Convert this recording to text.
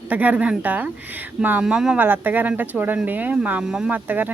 అత్తగారిదంట. మా అమ్మమ్మ వాళ్ళ అత్తగారంట చూడండి. మా అమ్మమ్మ అత్తగారు.